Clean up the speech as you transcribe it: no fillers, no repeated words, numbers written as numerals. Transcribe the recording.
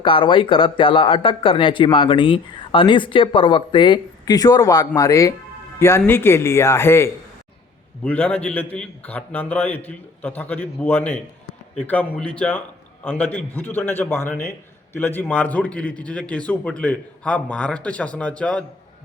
कारवाई करत त्याला अटक करण्याची मागणी अनिसचे प्रवक्ते किशोर वाघमारे यांनी केली आहे. बुलढाणा जिल्ह्यातील घाटनांद्रा येथील तथाकथित बुवाने एका मुलीच्या अंगातील भूत उतरण्याच्या बहाण्याने तिला जी मारझोड केली, तिचे जे केस उपटले, हा महाराष्ट्र शासनाच्या.